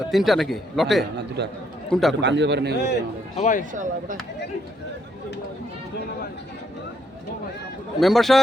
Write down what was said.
তিনটা নাকি লটে? না, দুটা। কোনটা কোনটা? বান্ধিতে পারে না। মেম্বার সাহেব।